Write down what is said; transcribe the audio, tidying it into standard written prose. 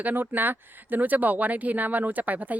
กับนุชนะเดี๋ยวนุชจะบอกวันอีกทีนะว่านุชจะไปพัทยา